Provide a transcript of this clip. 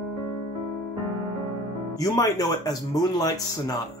You might know it as Moonlight Sonata.